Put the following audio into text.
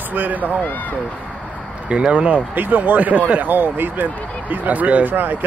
Slid into home. So you never know. He's been working on it at home. He's been really trying.